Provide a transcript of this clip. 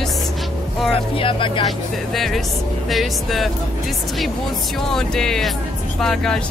Or Papier bagage. There is the distribution des bagages.